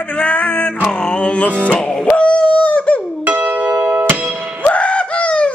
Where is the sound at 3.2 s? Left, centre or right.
Right.